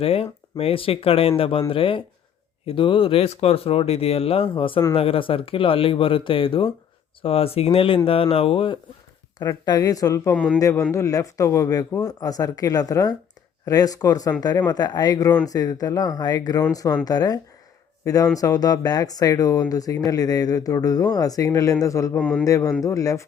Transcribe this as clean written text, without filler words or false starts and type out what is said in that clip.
Majestic ಕಡೆಯಿಂದ ಬಂದರೆ ಇದು race course road ಇದೆಯಲ್ಲ, ವಸಂತ ನಗರ ಸರ್ಕಿಲ್, ಅಲ್ಲಿಗೆ ಬರುತ್ತೆ ಇದು. ಸೊ ಆ ಸಿಗ್ನಲಿಂದ ನಾವು ಕರೆಕ್ಟಾಗಿ ಸ್ವಲ್ಪ ಮುಂದೆ ಬಂದು ಲೆಫ್ಟ್ ತೊಗೋಬೇಕು. ಆ ಸರ್ಕಿಲ್ ಹತ್ರ ರೇಸ್ ಕೋರ್ಸ್ ಅಂತಾರೆ, ಮತ್ತು ಹೈ ಗ್ರೌಂಡ್ಸ್ ಇರುತ್ತಲ್ಲ, ಹೈ ಗ್ರೌಂಡ್ಸು ಅಂತಾರೆ. ವಿಧಾನಸೌಧ ಬ್ಯಾಕ್ ಸೈಡು ಒಂದು ಸಿಗ್ನಲ್ ಇದೆ, ಇದು ದೊಡ್ಡದು. ಆ ಸಿಗ್ನಲಿಂದ ಸ್ವಲ್ಪ ಮುಂದೆ ಬಂದು ಲೆಫ್ಟ್.